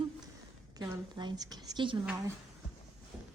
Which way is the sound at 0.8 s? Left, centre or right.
Centre.